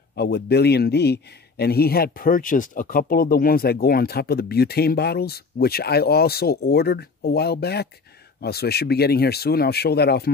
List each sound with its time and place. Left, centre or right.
0.1 s speech: left